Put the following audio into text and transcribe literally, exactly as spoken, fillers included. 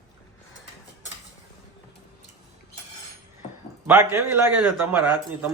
બા, કેવી લાગે છે તમારા હાથની?